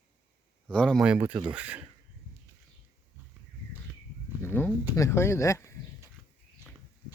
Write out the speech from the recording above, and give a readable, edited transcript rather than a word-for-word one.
Зараз має бути дощ. Ну, нехай йде.